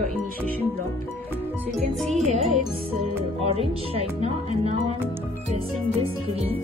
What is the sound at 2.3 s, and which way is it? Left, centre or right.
Music, right.